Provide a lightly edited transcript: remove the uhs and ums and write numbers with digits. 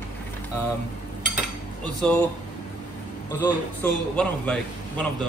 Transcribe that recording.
Also, so one of the